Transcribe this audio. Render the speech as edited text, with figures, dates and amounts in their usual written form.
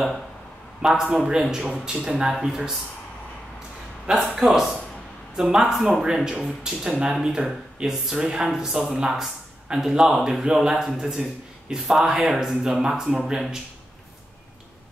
Maximum range of T10 light meters. That's because the maximum range of T10 light meter is 300,000 lux, and now the real light intensity is far higher than the maximum range.